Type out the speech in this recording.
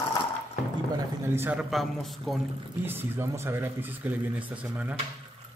Y para finalizar vamos con Piscis. Vamos a ver a Piscis qué le viene esta semana.